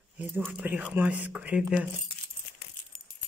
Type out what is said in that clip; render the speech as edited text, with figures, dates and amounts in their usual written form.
Иду в парикмахерскую, ребят.